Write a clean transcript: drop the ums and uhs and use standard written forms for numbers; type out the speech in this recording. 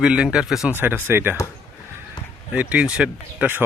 বিল্ডিংটার পেছন সাইড হচ্ছে এটা, এই টিন শেডটা।